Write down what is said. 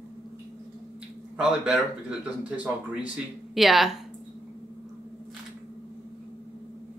Probably better because it doesn't taste all greasy. Yeah.